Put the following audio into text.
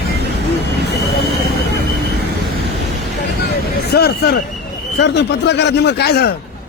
Sir, sir, sir, तुम्ही पत्रकार आहात, नेमकं काय झालं?